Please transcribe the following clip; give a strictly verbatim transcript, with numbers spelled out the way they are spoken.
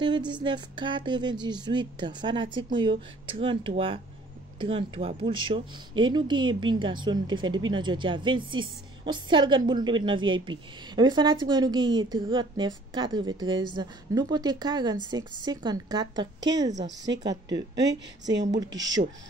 Quatre-vingt-dix-neuf, quatre-vingt-dix-huit, fanatik mwen yo, trente-trois, trente-trois boule chaud. Et nous gagnons bingaso nous te fait depuis dans Georgia vingt-six. On seul grand boule nous te mettre dans V I P. Et puis fanatik mwen nous gagne trente-neuf, quatre-vingt-treize, nous porte quarante-cinq, cinquante-quatre, quinze, cinquante et un, c'est un boule qui chaud.